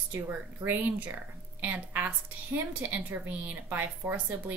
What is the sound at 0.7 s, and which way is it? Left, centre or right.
A woman's voice, right.